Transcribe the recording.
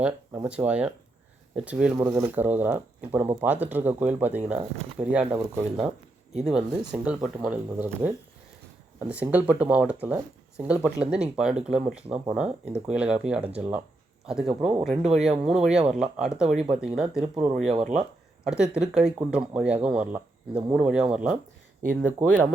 நமச்சிவாயம். வெற்றிவேல் முருகனுக்கு அரோகரா. இப்போ நம்ம பார்த்துட்டு இருக்க கோயில் பார்த்திங்கன்னா பெரியாண்டவர் கோவில் தான். இது வந்து செங்கல்பட்டு மாநிலத்திலிருந்து அந்த செங்கல்பட்டு மாவட்டத்தில் செங்கல்பட்டுலேருந்து நீங்கள் 12 கிலோமீட்டர் தான் போனால் இந்த கோயிலை போய் அடைஞ்சிடலாம். அதுக்கப்புறம் ரெண்டு வழியாக மூணு வழியாக வரலாம். அடுத்த வழி பார்த்திங்கன்னா திருப்பூர் வழியாக வரலாம். அடுத்து திருக்கழுக்குன்றம் வழியாகவும் வரலாம். இந்த மூணு வழியாகவும் வரலாம். இந்த கோயில்.